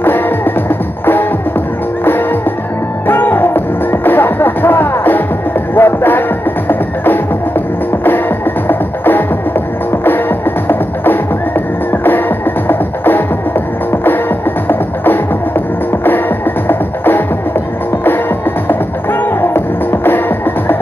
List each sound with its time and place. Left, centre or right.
0.7 s music: left
3.1 s music: left
14.7 s music: left
19.4 s music: left